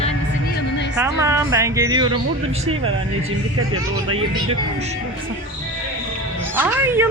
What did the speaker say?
Annesinin yanına istiyor. Tamam, ben geliyorum. Orada bir şey var anneciğim. Dikkat et, orada yeri dökmüş yoksa. Ay.